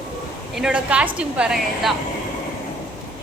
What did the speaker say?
என்னோட காஸ்டியூம் பாருங்க, இதுதான்.